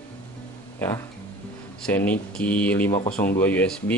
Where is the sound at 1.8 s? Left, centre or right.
Centre.